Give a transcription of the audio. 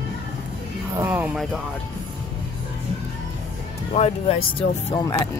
Oh my god. Why do I still film at